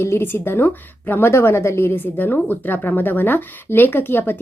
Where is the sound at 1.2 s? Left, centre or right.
Left.